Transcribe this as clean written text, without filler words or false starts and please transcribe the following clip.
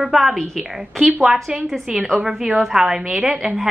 For Bobby here. Keep watching to see an overview of how I made it and head